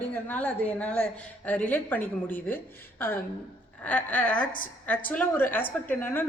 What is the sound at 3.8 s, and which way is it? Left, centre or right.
A woman's voice, centre.